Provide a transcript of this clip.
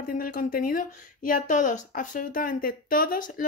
El contenido y a todos, absolutamente todos.